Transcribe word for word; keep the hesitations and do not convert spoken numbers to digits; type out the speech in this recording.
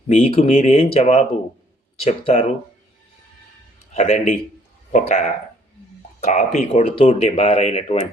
మీకు మీరేం జవాబు చెప్తారు? అదండి ఒక కాపీ కొడుతూ డిబార్ అయినటువంటి.